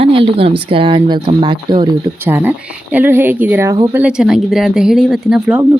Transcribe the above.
ಎಲ್ರಿಗೂ ನಮಸ್ಕಾರ and welcome back to our YouTube channel. ಎಲ್ಲರೂ ಹೇಗಿದ್ದೀರಾ? ಹೋಪೆಲ್ಲ ಚೆನ್ನಾಗಿದ್ದೀರಾ ಅಂತ ಹೇಳಿ ಇವತ್ತಿನ ವ್ಲಾಗ್ನು.